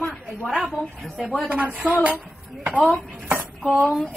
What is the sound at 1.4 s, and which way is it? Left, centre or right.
Speech, right.